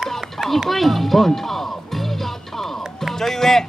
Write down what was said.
2ポイント。 2ポイント。ちょい上。